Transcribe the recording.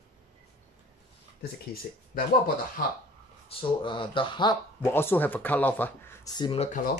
That's a K6. Now what about the hub? So the hub will also have a cut off, similar cut off.